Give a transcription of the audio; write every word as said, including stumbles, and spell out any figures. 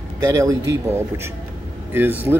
That L E D bulb, which is literally